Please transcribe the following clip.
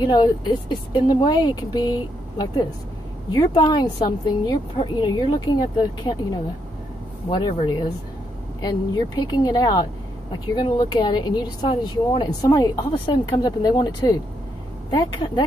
You know, it's in the way it can be like this. You're buying something, you're looking at the, you know, whatever it is, and you're picking it out. Like you're going to look at it and you decide that you want it, and somebody all of a sudden comes up and they want it too. That